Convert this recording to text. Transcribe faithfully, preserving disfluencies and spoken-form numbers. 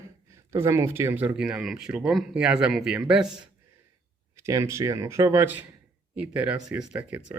To zamówcie ją z oryginalną śrubą. Ja zamówiłem bez. Chciałem przyjanuszować i teraz jest takie coś.